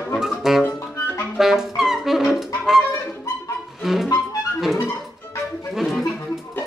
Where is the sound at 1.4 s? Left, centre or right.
Centre.